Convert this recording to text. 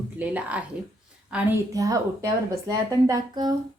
उठलेला आहे आणि इथे हा ओट्यावर बसलाय. आता दाखव.